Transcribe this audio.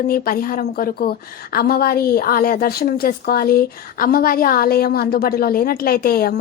పరిహారం కొరకు అమ్మవారి ఆలయ దర్శనం చేసుకోవాలి. అమ్మవారి ఆలయం అందుబాటులో లేనట్లయితే.